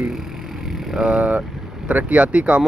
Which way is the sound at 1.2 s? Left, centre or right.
Right.